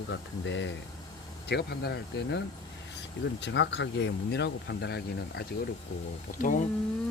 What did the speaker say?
것 같은데 제가 판단할 때는 이건 정확하게 무늬라고 판단하기는 아직 어렵고 보통.